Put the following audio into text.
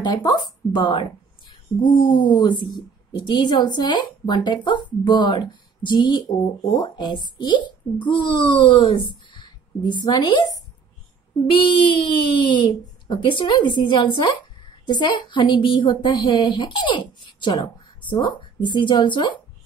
Type of bird. Goose. It is also a one type of bird. Goose, goose. This one is bee. Okay student, this is also जैसे honey bee होता है कि नहीं? चलो, so this is also.